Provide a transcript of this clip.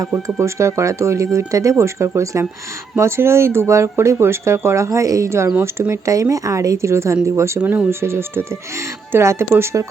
ঠাকুরকে পরিষ্কার করা, তো ওই লিকুইডটা দিয়ে পরিষ্কার করেছিলাম। বছরে ওই দুবার করেই পরিষ্কার করা হয়, এই জন্মাষ্টমীর টাইমে আর এই তিরোধান দিবসে, মানে 19শে জ্যৈষ্ঠতে। তো রাতে পরিষ্কার।